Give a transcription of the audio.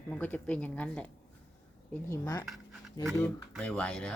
มันก็จะเป็นอย่างนั้นแหละ เป็นหิมะ เดี๋ยวดู ไม่ไหวแล้ว